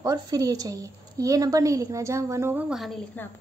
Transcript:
और फिर ये चाहिए। ये नंबर नहीं लिखना, जहाँ 1 होगा वहाँ नहीं लिखना आपको।